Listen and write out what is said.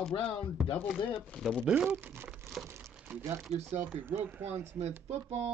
Brown, double dip. Double dip. You got yourself a Roquan Smith football.